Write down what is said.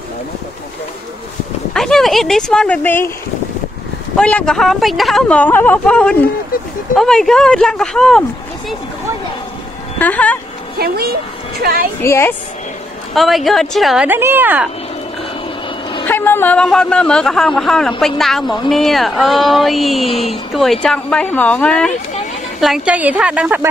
I never eat this one, baby. អូយឡើងក្រហមពេញដើមហ្មងហ៎បងប្អូន Oh my God ឡើងក្រហម This is golden. ហាហា Can we try? Yes. Oh my God ច្រើនណាស់នេះហើយមើលមើលបងប្អូនមើលមើលក្រហមក្រហមឡើងពេញដើមហ្មងនេះអូយគួរឲ្យចង់បេះហ្មងណាឡើងចេញនិយាយថាដឹងថាបេះ។